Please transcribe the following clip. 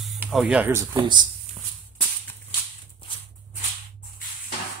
Oh yeah, here's a piece.